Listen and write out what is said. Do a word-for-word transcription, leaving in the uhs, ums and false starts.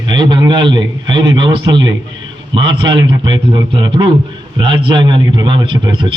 ఐదు అంగాల్ని, ఐదు వ్యవస్థల్ని మార్చాలంటే ప్రయత్నం జరుగుతున్నప్పుడు రాజ్యాంగానికి ప్రమాదం వచ్చే పరిస్థితి వచ్చింది.